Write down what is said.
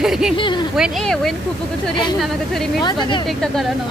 When फुपूको छोरी अनि मामाको छोरी मिट्स भनेर टिकटक गराउनु।